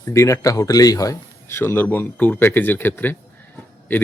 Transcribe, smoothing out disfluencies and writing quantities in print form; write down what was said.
ডিনারটা হোটেলেই হয় সুন্দরবন ট্যুর প্যাকেজের ক্ষেত্রে।